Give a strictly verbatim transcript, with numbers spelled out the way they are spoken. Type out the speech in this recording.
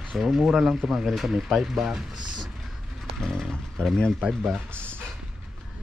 So mura lang ito mga ganito, may five bucks. Uh, karamihan five bucks.